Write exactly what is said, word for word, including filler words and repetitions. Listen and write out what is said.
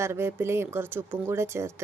കറിവേപ്പിലയും കുറച്ച് ഉപ്പും കൂടെ ചേർത്ത്.